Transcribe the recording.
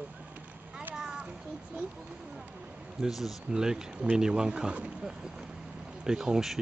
This is Lake Minnewanka, Big Horseshoe.